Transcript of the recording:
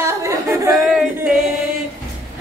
Happy birthday!